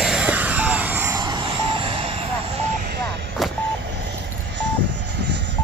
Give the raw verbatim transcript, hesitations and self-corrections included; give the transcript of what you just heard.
Flap. Flap. Flap.